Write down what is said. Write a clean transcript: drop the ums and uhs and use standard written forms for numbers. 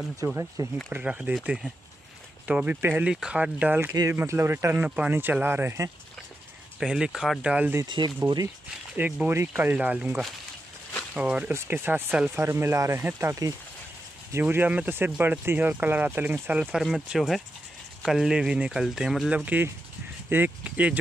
जो है यहीं पर रख देते हैं। तो अभी पहली खाद डाल के मतलब रिटर्न पानी चला रहे हैं। पहली खाद डाल दी थी एक बोरी, एक बोरी कल डालूँगा और उसके साथ सल्फ़र मिला रहे हैं ताकि यूरिया में तो सिर्फ बढ़ती है और कलर आता है, लेकिन सल्फ़र में जो है कल्ले भी निकलते हैं। मतलब कि एक ये।